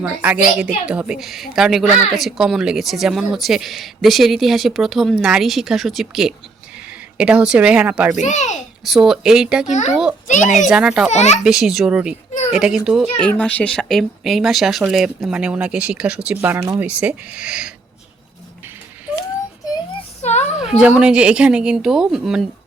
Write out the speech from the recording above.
আমার আগে আগে দেখতে হবে, কারণ এগুলো আমার কাছে কমন লেগেছে। যেমন হচ্ছে দেশের ইতিহাসে প্রথম নারী শিক্ষা সচিব কে? এটা হচ্ছে রেহানা পারভিন। সো এইটা কিন্তু মানে জানাটা অনেক বেশি জরুরি। এটা কিন্তু এই মাসে আসলে মানে ওনাকে শিক্ষা সচিব বানানো হয়েছে। যেমন এই যে এখানে কিন্তু।